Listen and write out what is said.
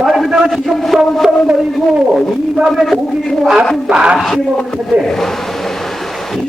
말 그대로 지금 떵떵거리고 이 밥에 고기고 아주 맛있게 먹을 텐데.